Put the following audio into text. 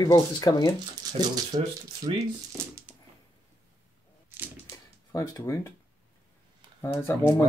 Bolters coming in. Heavy bolters first. Threes. Fives to wound. Is that one wound?